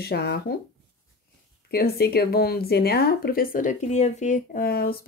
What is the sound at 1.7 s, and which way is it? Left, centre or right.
Speech, left.